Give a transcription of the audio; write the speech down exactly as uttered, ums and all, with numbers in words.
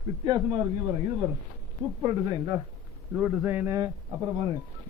வித்தியாசமாக இருக்குங்க பாருங்க. இது பாருங்க, சூப்பர் டிசைன் தான். இது ஒரு டிசைனு. அப்புறம் பாருங்க.